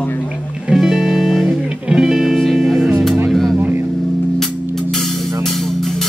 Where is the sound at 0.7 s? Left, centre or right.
Centre.